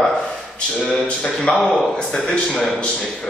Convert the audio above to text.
Czy taki mało estetyczny uśmiech.